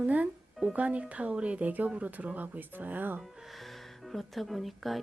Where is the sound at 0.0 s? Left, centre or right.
Right.